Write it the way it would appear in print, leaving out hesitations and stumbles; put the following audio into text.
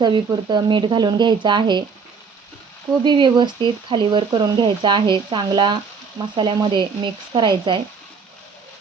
चवीपुरतं मीठ घालून घ्यायचं आहे. कोबी व्यवस्थित खालीवर करून घ्यायचा आहे. चांगला मसाल्यामध्ये मिक्स करायचा आहे.